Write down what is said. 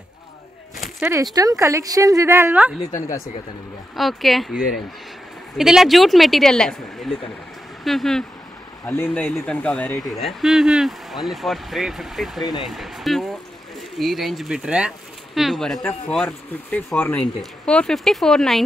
Sir, ಎಷ್ಟೊಂದು collections ಇದೆ ಅಲ್ವಾ? ಇಲ್ಲಿ ತನಕ ಸಿಗುತ್ತೆ ನಿಮಗೆ. ಇದೇ ರೇಂಜ್. ಇದೆಲ್ಲ ಜೂಟ್ ಮೆಟೀರಿಯಲ್. ಇಲ್ಲಿ ತನಕ. ಹ್ಮ್ ಹ್ಮ್ ಅಲ್ಲಿಂದ ಇಲ್ಲಿ ತನಕ ವೆರೈಟಿ ಇದೆ. ಹ್ಮ್ ಹ್ಮ್ Only for 350, 390. ನೀವು ಈ ರೇಂಜ್ ಬಿಟ್ರೆ ಇದು ಬರುತ್ತೆ 450, 490. 450, 490.